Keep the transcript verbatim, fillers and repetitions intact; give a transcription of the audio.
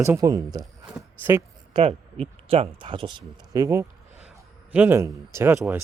완성품입니다. 색깔, 입장 다 좋습니다. 그리고 이거는 제가 좋아했어요.